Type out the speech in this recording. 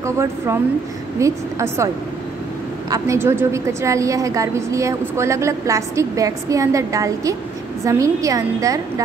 Covered from with a soil. आपने जो जो भी कचरा लिया है, गार्बेज लिया है, उसको अलग अलग प्लास्टिक बैग्स के अंदर डाल के ज़मीन के अंदर।